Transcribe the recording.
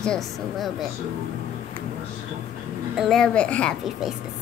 Just a little bit. A little bit happy faces.